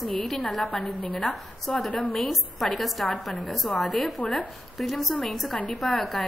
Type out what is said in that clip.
18 நல்லா பண்ணியிருந்தீங்கன்னா ஸோ அதோட மெயின்ஸ் படிக்க ஸ்டார்ட் பண்ணுங்கள். ஸோ அதே போல் ப்ரிலிம்ஸும் மெயின்ஸும் கண்டிப்பாக.